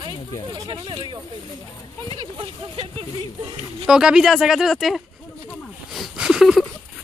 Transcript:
Ho capito, sta da te.